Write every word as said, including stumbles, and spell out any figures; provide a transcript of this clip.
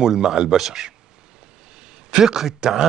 مع البشر، فقه التعامل.